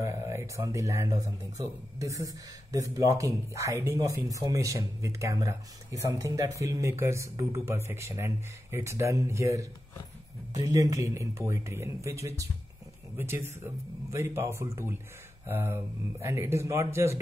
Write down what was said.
it's on the land or something. So this blocking, hiding of information with camera is something that filmmakers do to perfection, and it's done here brilliantly in poetry, and which is a very powerful tool. And it is not just